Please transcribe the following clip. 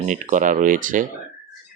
করা রয়েছে।